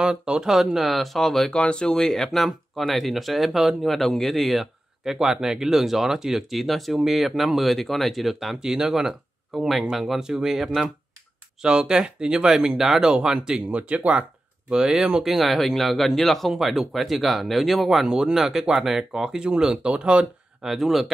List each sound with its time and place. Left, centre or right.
0.0 s speech: centre
20.7 s speech: centre